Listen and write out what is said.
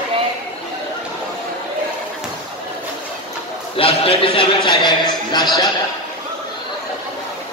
Last 37 seconds. Last shot.